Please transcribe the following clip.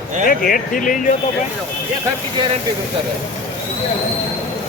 એક હેઠથી લઈ લ્યો તો ભાઈ. એક હરખી ગેરંટી.